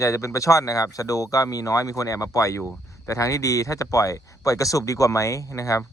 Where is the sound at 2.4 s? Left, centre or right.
Left.